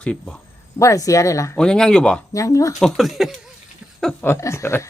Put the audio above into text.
60บ่ บ่ได้เสียเลยล่ะ โอ้ยังอยู่บ่ ยังอยู่ โอ้